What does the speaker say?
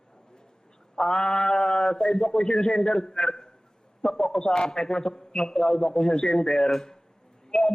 Sa evacuation center, sir. Ito po ako sa evacuation center.